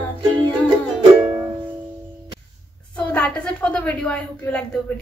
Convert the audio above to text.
So that is it for the video. I hope you like the video.